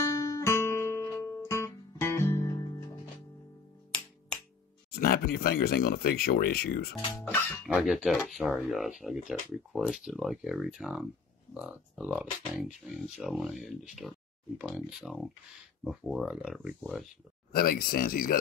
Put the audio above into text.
Snapping your fingers ain't gonna fix your issues. I get that, sorry guys, I get that requested like every time by a lot of Staines fans, so I went ahead and just started playing the song before I got it requested. That makes sense. He's got